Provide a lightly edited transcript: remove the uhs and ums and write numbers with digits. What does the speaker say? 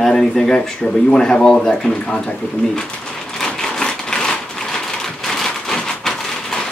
Add anything extra, but you want to have all of that come in contact with the meat.